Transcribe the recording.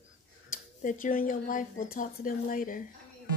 That you and your wife will talk to them later.